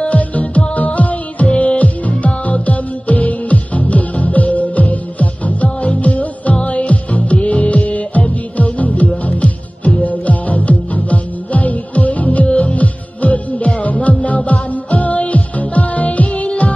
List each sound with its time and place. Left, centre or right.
0.0 s music: left